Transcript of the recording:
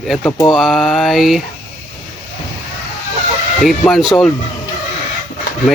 Ito po ay 8 months old.